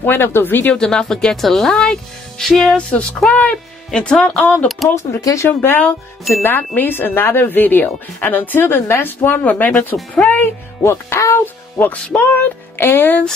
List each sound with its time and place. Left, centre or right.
0.0 s speech: left
0.7 s a woman's voice: centre
2.9 s a woman's voice: centre
5.2 s speech: left
5.6 s speech: left
10.9 s speech: left
11.4 s speech: left